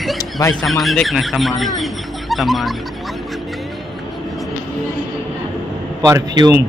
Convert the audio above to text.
भाई सामान देखना, सामान सामान, परफ्यूम।